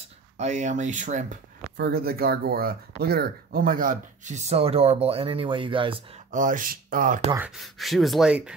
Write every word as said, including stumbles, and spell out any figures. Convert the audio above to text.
I am a shrimp for the Gargora. Look at her. Oh my god, she's so adorable. And anyway, you guys, uh, she, uh, Gar, she was late.